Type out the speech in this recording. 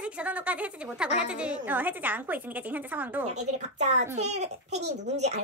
저 정도까지 해주지 못하고 해주지 않고 있으니까 지금 현재 상황도. 그냥 애들이 각자 최애 팬이 누군지.